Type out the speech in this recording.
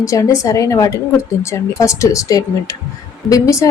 సరైన వాటిని గుర్తించండి. First statement, Bimbisara.